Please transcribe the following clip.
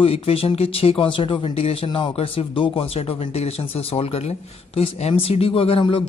Equation के 6 constant of integration ना होकर सिर्फ 2 constant of integration से सॉल्व कर लें। तो इस MCD को अगर हम लोग